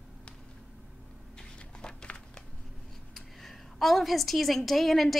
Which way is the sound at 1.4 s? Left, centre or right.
Centre.